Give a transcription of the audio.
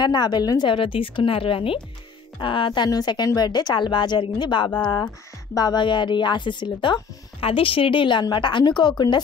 నా బెలూన్స్ ఎవరో తీసుకున్నారు అని. తను సెకండ్ బర్త్డే చాలా బాగా జరిగింది బాబా గారి ఆశీస్సులతో. అది షిరిడీలో అనమాట. అనుకోకుండా.